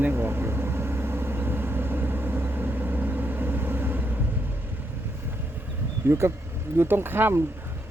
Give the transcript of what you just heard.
ยังออกอยู่ อยู่ตรงข้าม